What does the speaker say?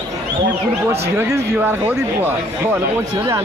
दीपू ने पुच्छी ना किश बार खो दीपू आ। होर पुच्छी ना।